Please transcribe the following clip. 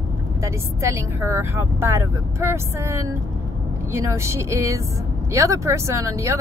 that is telling her how bad of a person, you know, she is. The other person on the other